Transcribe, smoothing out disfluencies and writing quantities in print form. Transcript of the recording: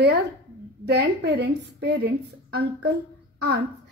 Their grandparents, parents, uncle, aunts.